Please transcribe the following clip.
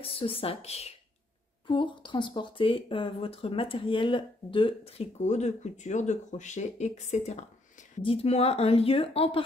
Ce sac pour transporter votre matériel de tricot, de couture, de crochet, etc. Dites-moi un lieu en